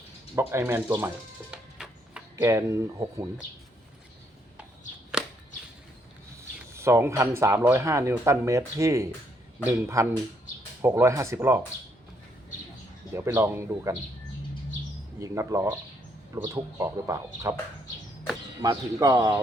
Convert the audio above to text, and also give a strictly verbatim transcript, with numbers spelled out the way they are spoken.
บล็อกไอแมนตัวใหม่ แกน หก หุน สองพันสามร้อยห้า นิวตันเมตรที่ หนึ่งพันหกร้อยห้าสิบ รอบ เดี๋ยวไปลองดูกัน ยิงน็อตล้อรถบรรทุกออกหรือเปล่าครับ มาถึงก็